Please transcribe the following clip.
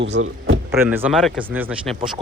Був пригнаний з Америки з незначним пошкодженням.